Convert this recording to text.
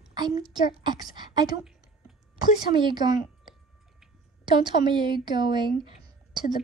I'm your ex. I don't. Please tell me you're going. Don't tell me you're going to the.